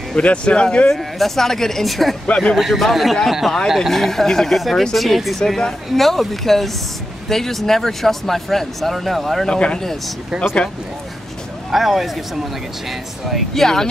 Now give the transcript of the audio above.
Would that sound good? That's not a good intro. But, I mean, would your mom and dad buy that he's a good person if you said that? No, because they just never trust my friends. I don't know. I don't know what it is. Your parents love me. I always give someone like a chance to like. Yeah, I